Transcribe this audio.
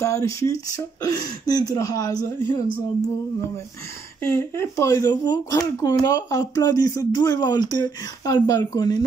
Ciccio dentro casa. Io non so, boh, vabbè. E poi dopo qualcuno ha applaudito due volte al balcone.